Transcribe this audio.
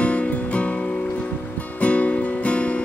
(no speech)